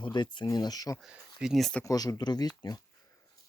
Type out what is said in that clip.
Годиться ні на що. Відніс також у дровітню.